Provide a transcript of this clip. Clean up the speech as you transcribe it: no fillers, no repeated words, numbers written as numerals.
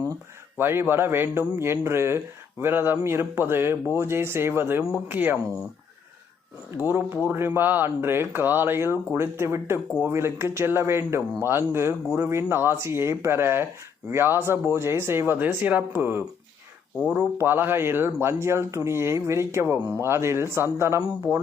வழிபட வேண்டும் என்று விரதம் இருப்பது, பூஜை செய்வது முக்கியம். குரு பூர்ணிமா அன்று காலையில் குளித்துவிட்டு கோவிலுக்கு செல்ல வேண்டும். அங்கு குருவின் ஆசியை பெற வியாச பூஜை செய்வது சிறப்பு. ஒரு பலகையில் மஞ்சள் துணியை விரிக்கவும். அதில் சந்தனம்.